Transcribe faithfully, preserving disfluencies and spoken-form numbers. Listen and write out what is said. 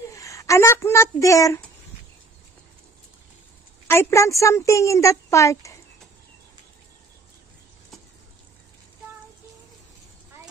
Anak, not there. I plant something in that part.